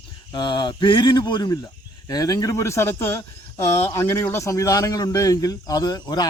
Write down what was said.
പേരിന് പോലുമില്ല. ഏതെങ്കിലും ഒരു സ്ഥലത്ത് അങ്ങനെയുള്ള സംവിധാനങ്ങളുണ്ട് എങ്കിൽ അത്.